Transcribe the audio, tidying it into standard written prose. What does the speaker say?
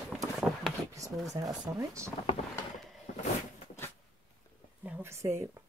So you can keep your smalls out of sight. Now obviously